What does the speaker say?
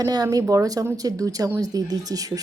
এখানে আমি বড় চামচের 2 চামচ দিয়ে দিচ্ছি।